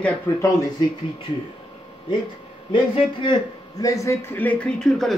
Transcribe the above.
Interprétons les Écritures. L'écriture que le